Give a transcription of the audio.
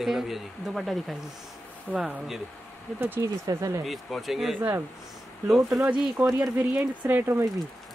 देखना भैया जी। दुपट्टा दिखाइए। वाह, ये तो चीज स्पेशल है। पीस पहुंचेंगे। सब लूट लो जी, कोरियर फ्री है इस रेट में भी।